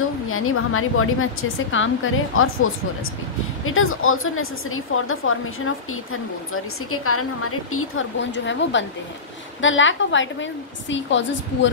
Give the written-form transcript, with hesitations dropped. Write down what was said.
यानी हमारी बॉडी में अच्छे से काम करे, और फॉस्फोरस भी। It is also necessary for the formation of teeth and bones, और इसी के कारण हमारे टीथ और बोन जो है वो बनते हैं। The lack of vitamin C causes poor